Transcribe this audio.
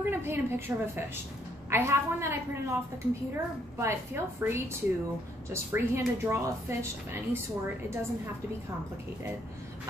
We're going to paint a picture of a fish. I have one that I printed off the computer, but feel free to just freehand draw a fish of any sort. It doesn't have to be complicated.